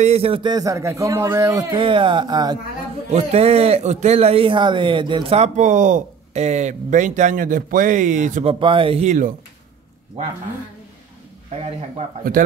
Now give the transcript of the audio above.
Dice usted, Zarca? ¿Cómo ve usted a usted la hija del sapo 20 años después y su papá es Gilo? Guapa. Hija guapa. Usted.